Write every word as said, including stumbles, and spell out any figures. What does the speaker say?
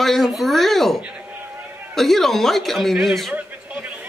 Him for real. Like, he don't like it. I mean, he's.